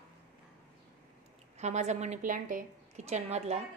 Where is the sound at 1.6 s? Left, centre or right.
Right.